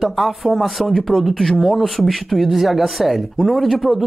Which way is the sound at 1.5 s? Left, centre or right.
Centre.